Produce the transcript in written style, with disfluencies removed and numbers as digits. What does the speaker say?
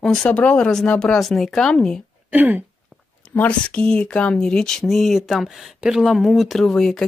Он собрал разнообразные камни, морские камни, речные, там, перламутровые,